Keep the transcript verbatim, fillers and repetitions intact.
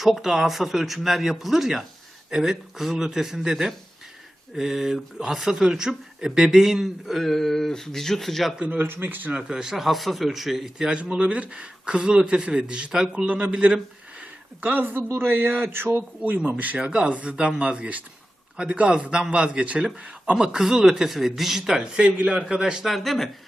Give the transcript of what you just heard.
Çok daha hassas ölçümler yapılır ya. Evet, kızılötesinde de e, hassas ölçüm, e, bebeğin e, vücut sıcaklığını ölçmek için arkadaşlar hassas ölçüye ihtiyacım olabilir. Kızılötesi ve dijital kullanabilirim. Gazlı buraya çok uymamış ya. Gazlıdan vazgeçtim. Hadi gazlıdan vazgeçelim. Ama kızılötesi ve dijital sevgili arkadaşlar, değil mi?